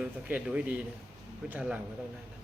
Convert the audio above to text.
สังเกตดูให้ดีนะพื้นฐานหลังก็ต้องได้นะ